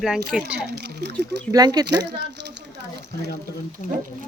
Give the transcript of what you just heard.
Blanket, blanket না?